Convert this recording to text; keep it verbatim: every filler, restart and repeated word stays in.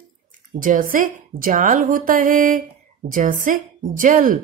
ज से जाल होता है, ज से जल।